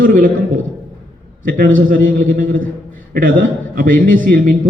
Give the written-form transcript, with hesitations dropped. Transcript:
ஒரு விளக்கம் போதும். செட்டான சார் சரி எங்களுக்கு என்னங்கிறது ரைட்டாதான். அப்போ NaCl மின்.